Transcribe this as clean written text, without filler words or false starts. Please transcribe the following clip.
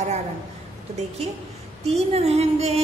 हरा रंग। तो देखिए तीन रंग हैं।